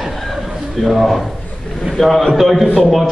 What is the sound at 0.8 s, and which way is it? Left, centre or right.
A man's voice, centre.